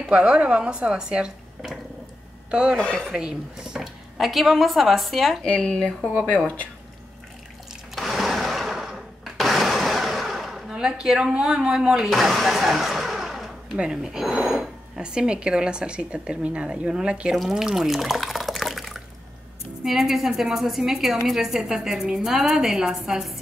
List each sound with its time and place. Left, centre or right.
0.1 s speech: right
3.2 s speech: centre
5.4 s speech: centre
6.2 s speech: left
7.9 s sewing machine: centre
10.7 s a woman's voice: centre
12.1 s speech: centre
13.7 s speech: centre
17.4 s water: centre
19.8 s a woman's voice: centre